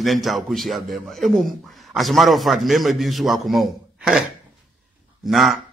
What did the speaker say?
Continental kɔhyia bɛrima. Mmom, as a matter of fact, mmarima bi nso wɔ akoma o. Hɛ! Na.